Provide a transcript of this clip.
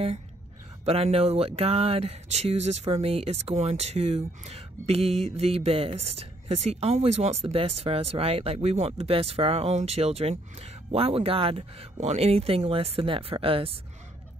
But I know what God chooses for me is going to be the best, because he always wants the best for us, right? Like, we want the best for our own children. Why would God want anything less than that for us?